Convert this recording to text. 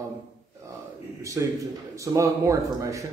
Received some more information.